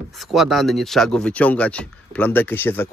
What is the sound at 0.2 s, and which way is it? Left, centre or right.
Speech, centre.